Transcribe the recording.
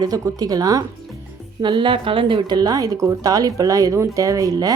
எடுத்து குத்திக்கலாம். நல்லா கலந்து விட்டுடலாம். இதுக்கு ஒரு தாளிப்பெல்லாம் எதுவும் தேவையில்லை.